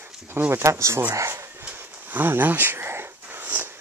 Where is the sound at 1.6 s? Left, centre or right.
Right.